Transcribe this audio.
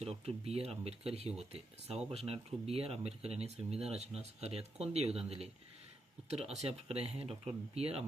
Doctor B. R. Ambedkar हे होते. सहावा प्रश्न आहे, doctor B. R. Ambedkar यांनी संविधान रचना कार्यात कोणते योगदान दिले? उत्तर अशा प्रकारे आहे, doctor B. R.